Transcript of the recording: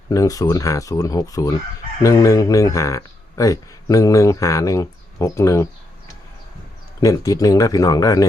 10 50 60 11 15 เอ้ย 11 51 61 เน้นติดหนึ่งได้อพี่น้องได้อเน้น